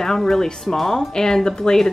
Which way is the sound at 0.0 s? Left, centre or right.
Centre.